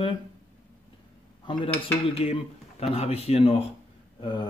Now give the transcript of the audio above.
Haben wir dazu gegeben. Dann habe ich hier noch